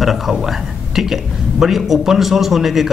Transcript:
रखा हुआ है, ठीक है। बट ये ओपन सोर्स होने के